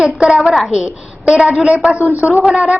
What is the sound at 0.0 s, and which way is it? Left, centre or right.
Speech, centre.